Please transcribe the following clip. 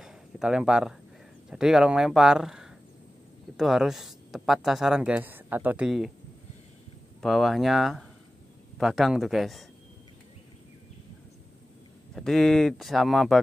Kita lempar. Jadi kalau melempar itu harus tepat sasaran guys, atau di bawahnya bagang tuh guys. Jadi sama.